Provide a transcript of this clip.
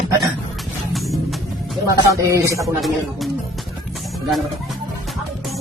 Pero mga kasound, eh, kita po natin ngayon kung gaano ba ito.